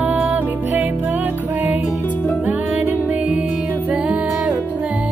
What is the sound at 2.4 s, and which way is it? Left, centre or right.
Music, right.